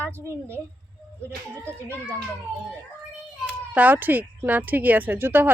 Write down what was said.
গাছ বিনলে ওইটা জুতো বেশি দাম বাড়ে। তাও ঠিক না, ঠিকই আছে জুতো।